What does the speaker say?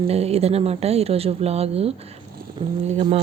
ఇదన్నమాట ఈరోజు వ్లాగ్. ఇక మా.